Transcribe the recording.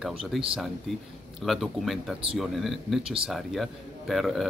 Causa dei Santi la documentazione necessaria per